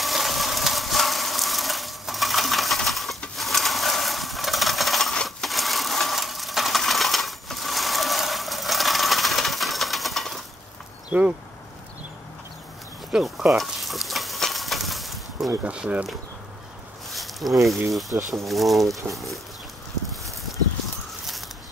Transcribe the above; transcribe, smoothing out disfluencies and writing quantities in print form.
Well, still cuts, but like I said, I ain't used this in a long time.